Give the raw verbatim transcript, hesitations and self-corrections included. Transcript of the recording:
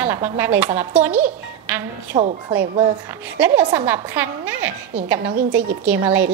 ารักมากๆเลยสำหรับตัวนี้อังโชเคลเวอร์ค่ะ แล้วเดี๋ยวสำหรับครั้งหน้าหญิงกับน้องอิงจะหยิบเกมอะไร